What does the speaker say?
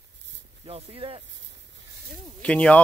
Y'all see that? Can y'all